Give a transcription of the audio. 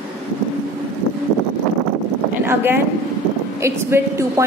And again its width 2.